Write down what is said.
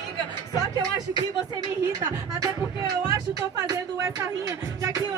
Só que eu acho que você me irrita, até porque eu acho tô fazendo essa rinha, já que eu